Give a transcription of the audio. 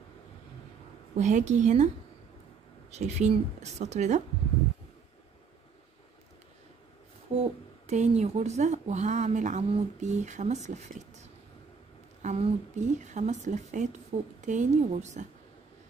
وهاجي هنا، شايفين السطر ده فوق تاني غرزة، وهعمل عمود بيه 5 لفات، عمود بيه 5 لفات فوق تاني غرزة.